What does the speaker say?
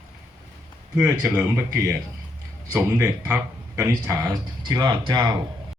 เพื่อเฉลิมพระเกียรติ สมเด็จพระกนิษฐาธิราชเจ้า